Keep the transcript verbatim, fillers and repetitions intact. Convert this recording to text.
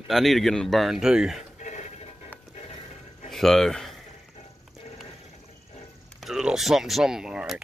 I need to get in the burn too. So, a little something, something. All right.